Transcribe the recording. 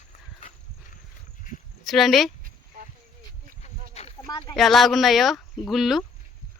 చూడండి ఎలాగున్నాయో గుళ్ళు.